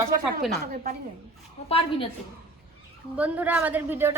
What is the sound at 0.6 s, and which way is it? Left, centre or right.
Speech, right.